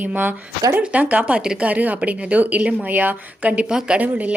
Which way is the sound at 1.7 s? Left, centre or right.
Right.